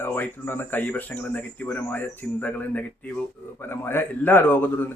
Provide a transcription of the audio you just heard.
വയറ്റിലുണ്ടാകുന്ന കൈവശങ്ങൾ, നെഗറ്റീവ്പരമായ ചിന്തകൾ, നെഗറ്റീവ് പരമായ എല്ലാ രോഗദുരിതങ്ങളും.